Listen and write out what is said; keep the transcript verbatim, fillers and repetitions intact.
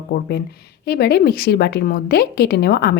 করবেন। এবারে মিক্সির বাটির মধ্যে কেটে নেওয়া আমের।